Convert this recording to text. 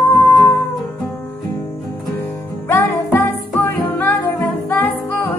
Running fast for your mother and fast for